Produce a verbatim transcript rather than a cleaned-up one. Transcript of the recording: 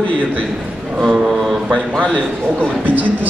Этой э, поймали около пяти тысяч.